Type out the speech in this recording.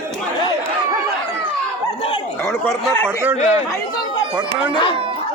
ఎవరు కొడతా కొడతాండి కొడతామండి.